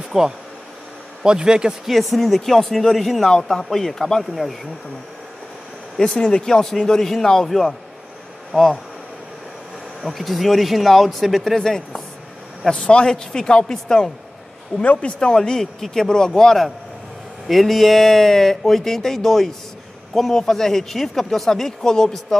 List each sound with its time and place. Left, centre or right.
0.1 s speech: centre
1.9 s speech: centre
5.9 s speech: centre
10.0 s speech: centre
11.5 s speech: centre
12.7 s speech: left
14.8 s speech: left; by 22.1 s centre